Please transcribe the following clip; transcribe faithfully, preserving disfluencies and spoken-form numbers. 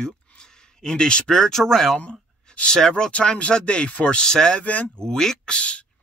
In the spiritual realm several times a day for seven weeks.